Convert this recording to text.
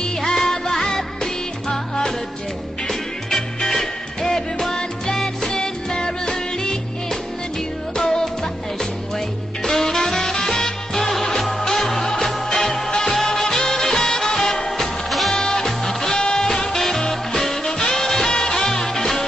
Have a happy holiday. Everyone dancing merrily in the new old-fashioned way.